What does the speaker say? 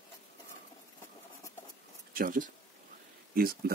Charges is the